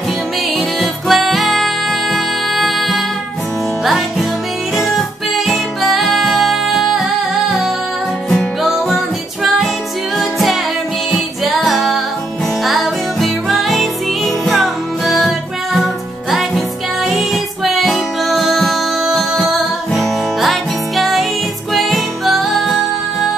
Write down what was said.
You're made of glass, like you're made of paper. Go on and try to tear me down. I will be rising from the ground like a skyscraper, like a skyscraper.